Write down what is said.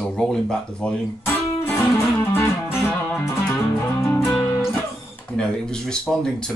Or rolling back the volume. You know, it was responding to